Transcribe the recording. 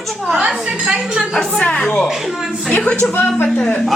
Ростик, дай вона Арсен, я хочу випити.